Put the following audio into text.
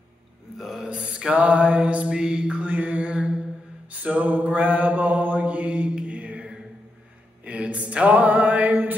The skies be clear, so grab all ye gear. It's time.